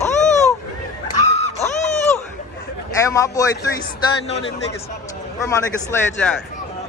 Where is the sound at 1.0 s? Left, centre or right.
Centre.